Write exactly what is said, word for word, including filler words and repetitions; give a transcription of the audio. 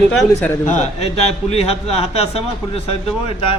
পুলি ছাড়ে দেবো। হ্যাঁ, এই পুলি হাতে হাতে আছে আমার, পুলিশের সাইড দেবো। এটা।